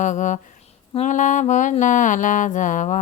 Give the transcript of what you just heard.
ग, मला भजनाला जावा.